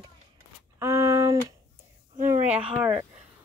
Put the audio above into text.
We're gonna write a heart.